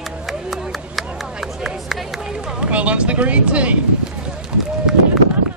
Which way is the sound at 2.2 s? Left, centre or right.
Centre.